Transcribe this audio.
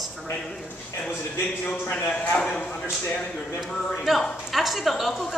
For Roto-Rooter. And was it a big deal trying to have them understand that you're a member? No, actually the local